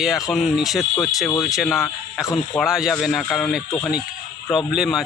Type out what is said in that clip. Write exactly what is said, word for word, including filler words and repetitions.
এখন নিষেধ করছে, বলছে না এখন করা যাবে না, কারণ একটুখানি প্রবলেম আছে।